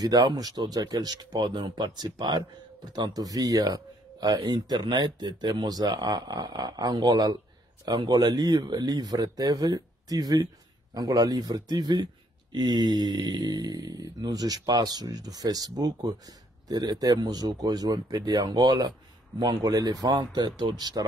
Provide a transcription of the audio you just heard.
Convidamos todos aqueles que podem participar, portanto, via a internet, temos a Angola Livre TV, Angola Livre TV, e nos espaços do Facebook temos o MPD Angola, Angola Levanta, todos estarão.